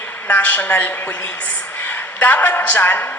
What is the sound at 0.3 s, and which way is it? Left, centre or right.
A woman's voice, left.